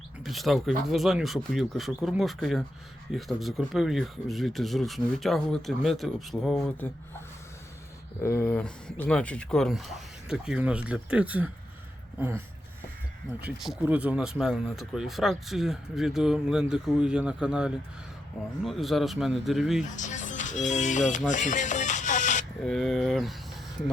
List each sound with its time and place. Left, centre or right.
0.2 s speech: centre
8.2 s speech: centre
13.6 s speech: centre
20.0 s speech: left
21.2 s music: left
22.6 s speech: centre